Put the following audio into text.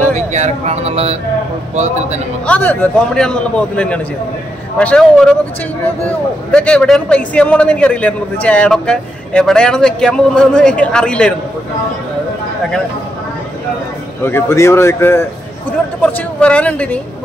ക്യാരക്ടറാണെന്നുള്ള ബോധത്തിൽ തന്നെ. അതെ അതെ, കോമഡി ആണെന്നുള്ള ബോധത്തിൽ തന്നെയാണ് ചെയ്യുന്നത്. പക്ഷേ ഓരോന്നൊക്കെ ചെയ്യുമ്പോൾ ഇതൊക്കെ എവിടെയാണ് പ്ലേസ് ചെയ്യാൻ പോകണമെന്ന് എനിക്കറിയില്ലായിരുന്നു. പ്രത്യേകിച്ച് ആഡൊക്കെ എവിടെയാണ് വെക്കാൻ പോകുന്നതെന്ന് അറിയില്ലായിരുന്നു. അങ്ങനെ. ഓക്കെ, പുതിയ പ്രോജക്റ്റ്? പുതിയ പ്രോജക്റ്റ് കുറച്ച് വരാനുണ്ട് ഇനി.